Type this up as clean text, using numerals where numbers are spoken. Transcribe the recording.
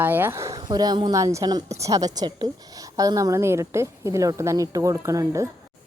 ഒരു 3-4 ചതച്ചിട്ട് അത് നമ്മൾ നേരിട്ട് ഇതിലോട്ട് തന്നെ ഇട്ട് കൊടുക്കുന്നുണ്ട്.